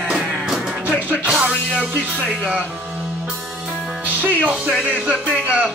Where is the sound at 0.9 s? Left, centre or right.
Right.